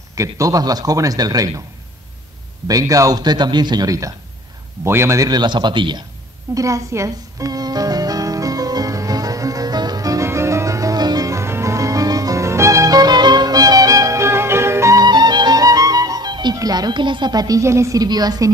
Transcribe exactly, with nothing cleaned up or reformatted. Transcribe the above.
Que todas las jóvenes del reino. Venga usted también, señorita. Voy a medirle la zapatilla. Gracias. Y claro que la zapatilla le sirvió a Cenicienta.